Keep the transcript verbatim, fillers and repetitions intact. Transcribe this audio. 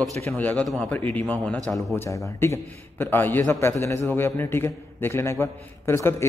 Obstruction हो जाएगा तो वहाँ पर इडीमा होना चालू हो जाएगा, ठीक है। फिर आ, ये सब पैथोजेनेसिस हो गए अपने, ठीक है, देख लेना एक बार। फिर उसका।